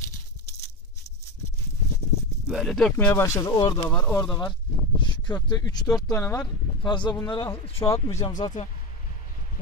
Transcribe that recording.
Böyle dökmeye başladı. Orada var, orada var. Şu kökte 3-4 tane var. Fazla bunları çoğaltmayacağım zaten.